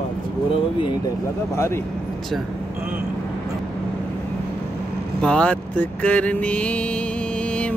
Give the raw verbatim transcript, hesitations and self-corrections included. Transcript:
गौरव अभी यहीं टहल रहा था बाहर ही। अच्छा, बात करनी।